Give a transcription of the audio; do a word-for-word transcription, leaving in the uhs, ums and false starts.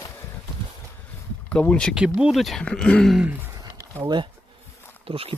Кавунчики будуть, але трошки.